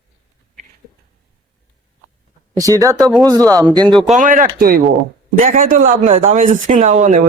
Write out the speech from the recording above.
সেটা তো বুঝলাম, কিন্তু কমাই রাখতে হইব। দেখাই তো লাভ নাই দামে যদি না বনে।